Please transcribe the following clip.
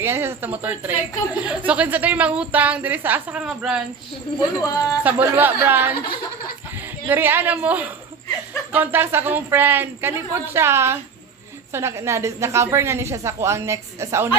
Yan siya sa motor trade. So kinsa tayo mangutang diri sa asa ka nga branch? Bulwa. Sa Bulwa branch. Diri ana mo. Contact sa akong friend. Kanipod siya. So na-cover na ni siya sa kuang next sa una.